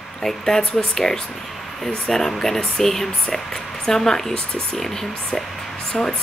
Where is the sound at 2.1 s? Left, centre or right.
Centre.